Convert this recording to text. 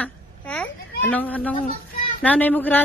Ha? Anong nanay mo grado?